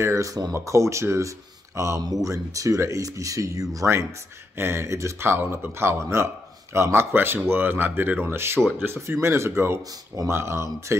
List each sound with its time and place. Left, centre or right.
0.0 s speech: right
8.5 s speech: centre
8.8 s speech: right